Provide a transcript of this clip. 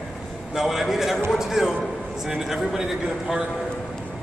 Now what I need everyone to do is I need everybody to get a partner.